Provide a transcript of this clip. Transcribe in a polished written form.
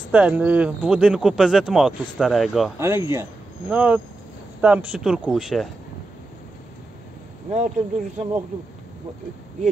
Ten w budynku PZMOT-u starego. Ale gdzie? No, tam przy Turkusie. No ten duży samochód.